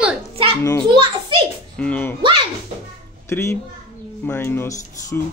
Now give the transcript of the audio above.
No. 2, 6. No. 1. 3 minus 2.